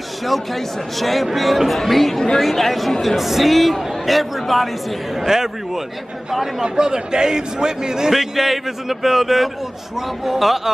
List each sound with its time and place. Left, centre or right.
0.2 s speech: centre
5.1 s a man's voice: centre
6.6 s a man's voice: centre